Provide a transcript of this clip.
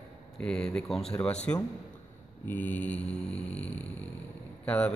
de conservación y cada